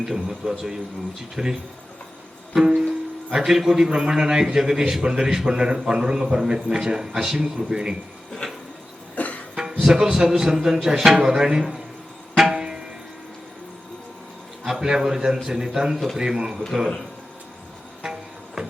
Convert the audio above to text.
महत्वाचं योग्य उचित ठरेल. अखिल कोटी ब्रह्मांड नायक जगदीश पंढरीश पांडुरंग परमात्म्याच्या असीम कृपेने, सकल साधू संतांच्या आशीर्वादाने, आपल्यावर ज्यांचे नितांत प्रेम होतं.